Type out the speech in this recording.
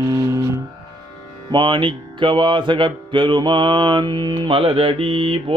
மாணிக்கவாசகப் பெருமான் மலரடி.